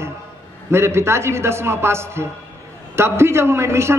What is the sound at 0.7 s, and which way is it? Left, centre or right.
A man's voice, right.